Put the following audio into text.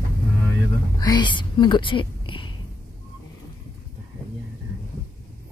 Nah, iya toh. Wis, menggok sik.